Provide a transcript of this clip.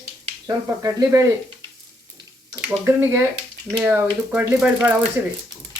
ಸ್ವಲ್ಪ ಕಡ್ಲೆಬೇಳೆ ಒಗ್ಗರಣೆಗೆ ಇದು ಕಡ್ಲೆಬೇಳೆ ಭಾಳ ಅವಶ್ಯ ರೀ.